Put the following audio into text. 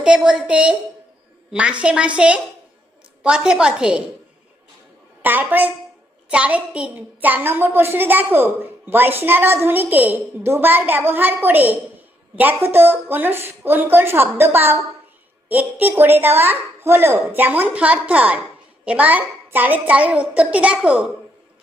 বলতে বলতে, মাসে মাসে, পথে পথে। তারপরে 4 নম্বর প্রশ্নটি দেখো, বয়সনার ধ্বনিকে দুবার ব্যবহার করে দেখো তো কোন কোন কোন শব্দ পাও। একটি করে দেওয়া হলো, যেমন থর থর। এবার 4-এর 4-এর উত্তরটি দেখো।